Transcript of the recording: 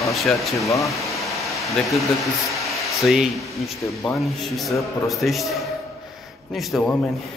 Așa ceva decât să iei niște bani și să prostești niște oameni.